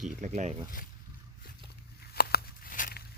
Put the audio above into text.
กรีดแรกๆ เนาะ